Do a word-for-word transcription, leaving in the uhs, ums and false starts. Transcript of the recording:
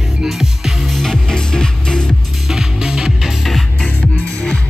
(no speech)